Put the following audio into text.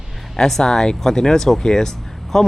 @Container Showcase ข้อ